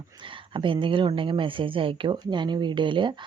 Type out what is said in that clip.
അപ്പോൾ എന്തെങ്കിലും ഉണ്ടെങ്കിൽ മെസ്സേജ് അയക്കൂ. ഞാൻ ഈ വീഡിയോയിൽ.